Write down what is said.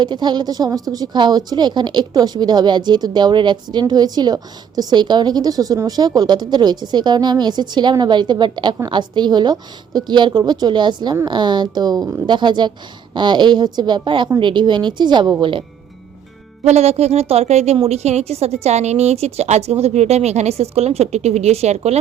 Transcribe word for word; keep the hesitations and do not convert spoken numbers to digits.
বাড়িতে থাকলে তো সমস্ত কিছু খাওয়া হচ্ছিলো, এখানে একটু অসুবিধা হবে। আর যেহেতু দেওরের অ্যাক্সিডেন্ট হয়েছিল, তো সেই কারণে কিন্তু শ্বশুরমশাই কলকাতাতে রয়েছে, সেই কারণে আমি এসেছিলাম না বাড়িতে, বাট এখন আসতেই হলো। তো কী আর করবো, চলে আসলাম। তো দেখা যাক, এই হচ্ছে ব্যাপার। এখন রেডি হয়ে নিচ্ছি যাবো বলে। বেলা দেখো এখানে তরকারি দিয়ে মুড়ি খেয়ে নিচ্ছি, সাথে চা নিয়ে নিয়েছি। আজকের মতো ভিডিওটা আমি এখানে শেষ করলাম, ছোট্ট একটি ভিডিও শেয়ার করলাম।